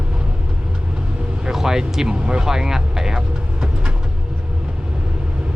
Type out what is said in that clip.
ค่อยๆจิ้มค่อยๆงัดไปครับ